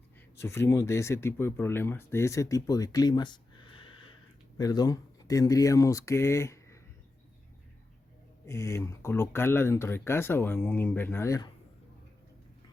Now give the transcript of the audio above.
Sufrimos de ese tipo de problemas, de ese tipo de climas, perdón, tendríamos que colocarla dentro de casa o en un invernadero.